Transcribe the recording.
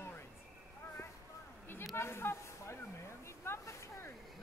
He's in my top. Spider-Man. He's number 2.